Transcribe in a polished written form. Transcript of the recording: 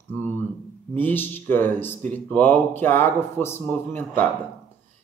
mística, espiritual, que a água fosse movimentada.